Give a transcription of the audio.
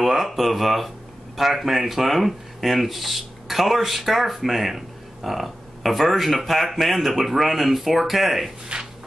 Up of a Pac-Man clone and Color Scarfman, a version of Pac-Man that would run in 4K.